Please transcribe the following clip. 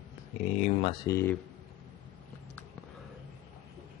Ini masih.